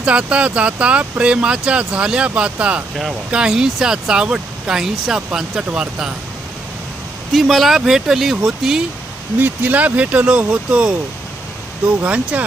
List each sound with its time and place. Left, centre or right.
0.0 s speech: centre
7.3 s speech: centre
9.4 s speech: right
12.0 s speech: centre